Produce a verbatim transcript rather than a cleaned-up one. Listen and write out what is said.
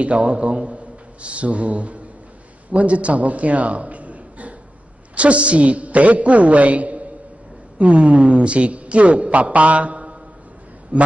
共我讲，师父，阮这查某囝出世第一句话，毋是叫爸爸。